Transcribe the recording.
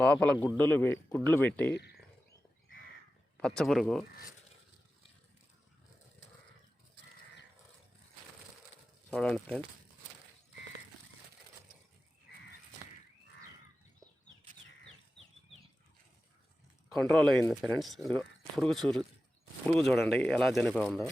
లోపల గుడ్లు పెట్టి పచ్చ పురుగు చూడండి ఫ్రెండ్స్. కంట్రోల్ అయింది ఫ్రెండ్స్. ఇదిగో పురుగు చూడండి ఎలా చనిపోయిందో.